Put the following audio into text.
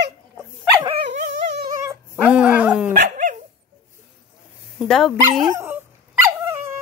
Dabi.